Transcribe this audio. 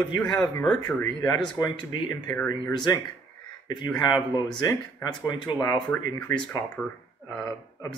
If you have mercury, that is going to be impairing your zinc. If you have low zinc, that's going to allow for increased copper